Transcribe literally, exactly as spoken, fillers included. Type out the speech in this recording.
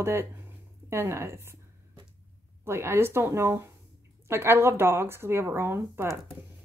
It, and I've, like, I just don't know. Like, I love dogs because we have our own, but.